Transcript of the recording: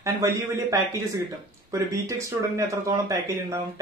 And വലിയ വലിയ packages കിട്ടും. ഇപ്പൊ ഒരു BTech സ്റ്റുഡന്റിന് എത്രത്തോളം പാക്കേജ് ഉണ്ടാവും,